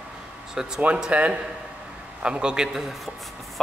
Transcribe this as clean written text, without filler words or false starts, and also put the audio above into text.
So it's 1:10. I'm gonna go get the